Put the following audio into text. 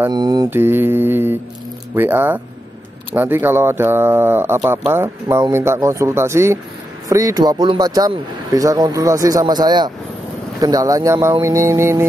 Dan di WA. Nanti kalau ada apa-apa mau minta konsultasi free 24 jam, bisa konsultasi sama saya. Kendalanya mau ini.